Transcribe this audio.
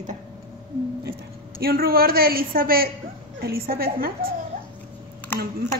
Ahí está. Y un rubor de Elizabeth Matte. En un